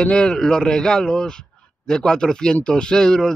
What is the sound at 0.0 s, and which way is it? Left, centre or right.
A man's voice, centre.